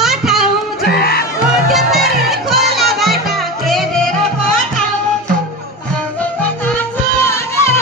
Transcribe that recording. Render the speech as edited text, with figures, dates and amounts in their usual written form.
पठाउँछु, खोलाबाट खेदेर पठाउँछु।